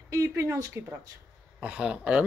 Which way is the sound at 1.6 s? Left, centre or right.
Centre.